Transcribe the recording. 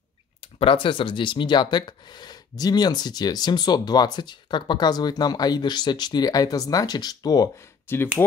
Процессор здесь MediaTek Dimensity 720, как показывает нам AIDA 64, а это значит, что телефон